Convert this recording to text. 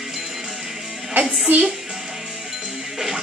And see?